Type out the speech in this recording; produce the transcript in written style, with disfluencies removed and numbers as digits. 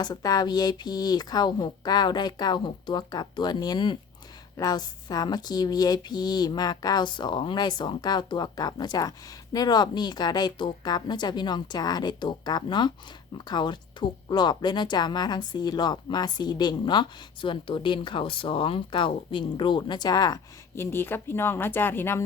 สตาร์ VIP เข้า 69 ได้ 96 ตัวกลับตัวเน้น ลาวสามัคคี VIP มา 92 ได้ 29 ตัวกลับเนาะจ้ะในรอบนี้ก็ได้ตัวกลับเนาะจ้ะพี่น้องจ้าได้ตัวกลับเนาะเขาทุกรอบเลยเนาะจ้ะมาทั้ง4รอบมา4เด้งเนาะส่วนตัวเด่นเขา2เก้าวิ่งรูดเนาะจ้ายินดีกับพี่น้องเนาะจ้าที่นำ